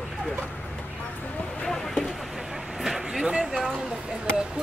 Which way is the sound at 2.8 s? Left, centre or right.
Centre.